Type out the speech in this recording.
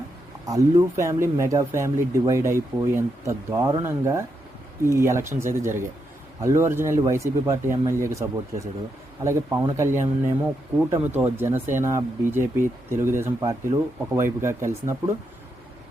Allu family, mega family divide అయిపోయేంత దారుణంగా ఈ ఎలక్షన్స్ అయితే జరిగాయి. అల్లు అర్జున్ వెళ్ళి వైసీపీ పార్టీ ఎమ్మెల్యేకి సపోర్ట్ చేశాడు. అలాగే పవన్ కళ్యాణ్ ఏమో కూటమితో జనసేన, బీజేపీ, తెలుగుదేశం పార్టీలు ఒకవైపుగా కలిసినప్పుడు.